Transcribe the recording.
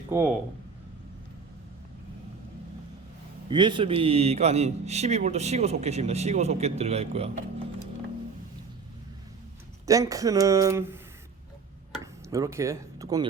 있고 USB가 아닌 12V 시거 소켓입니다. 시거 소켓 들어가 있고요. 탱크는 이렇게 뚜껑.